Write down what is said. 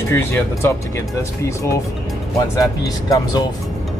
Screws here at the top to get this piece off. Once that piece comes off,